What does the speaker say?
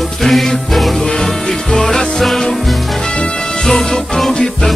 Tricolor de coração, sou do clube.